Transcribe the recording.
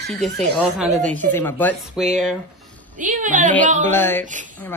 She just say all kinds of things. She say my butt square, my neck blood.